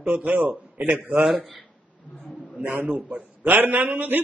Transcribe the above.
થયો એટલે ઘર નાનું પડે. ઘર નાનું નથી.